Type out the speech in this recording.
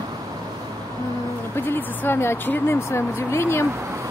Поделиться с вами очередным своим удивлением.